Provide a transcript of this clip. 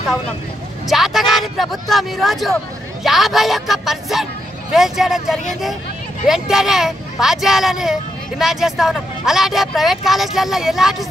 ఉన్నాం. జాతగాని ప్రభుత్వం ఈరోజు 51% ఫెయిల్ చేయడం జరిగింది. వెంటనే పాస్ చేయాలని డిమాండ్ చేస్తా ఉన్నాం. అలాంటి ప్రైవేట్ కాలేజీలలో ఎలాంటి